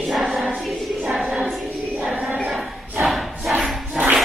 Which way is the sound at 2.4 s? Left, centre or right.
Centre.